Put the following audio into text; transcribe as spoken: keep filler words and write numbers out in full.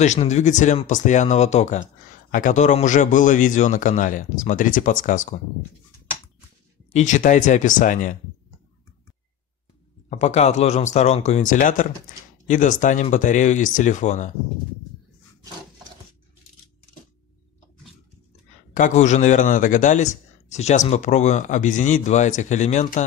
Щеточным двигателем постоянного тока, о котором уже было видео на канале. Смотрите подсказку. И читайте описание. А пока отложим в сторонку вентилятор и достанем батарею из телефона. Как вы уже, наверное, догадались, сейчас мы попробуем объединить два этих элемента.